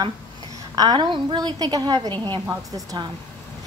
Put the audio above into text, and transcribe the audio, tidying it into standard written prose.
I don't really think I have any ham hocks this time.